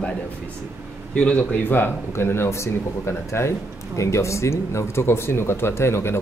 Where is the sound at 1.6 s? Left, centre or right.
Left.